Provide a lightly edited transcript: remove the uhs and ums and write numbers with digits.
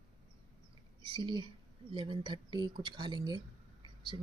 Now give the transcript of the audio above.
इसीलिए 11:30 कुछ खा लेंगे।